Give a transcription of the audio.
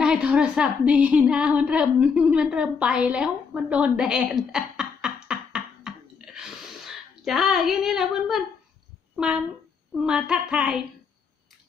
ได้โทรศัพท์ดีนะ มันเริ่มไปแล้ว มันโดนแดด จ้าแค่นี้แหละเพื่อนๆ มาทักทาย